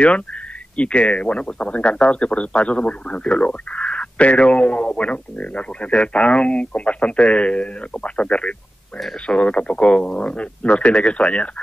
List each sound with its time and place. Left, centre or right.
0.7 s speech: left